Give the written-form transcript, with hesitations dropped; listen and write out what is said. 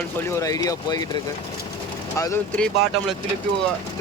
சொல்லி ஒரு ஐடியா போய்கிட்டு இருக்கு. அதுவும் 3 பாட்டமில் திருப்பி.